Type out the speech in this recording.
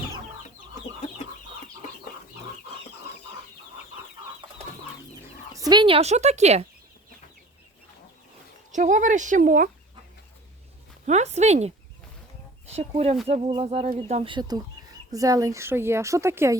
Свині, а що таке? Чого верещимо? А, свині? Ще курям забула, зараз віддам ще ту зелень, що є. А що таке?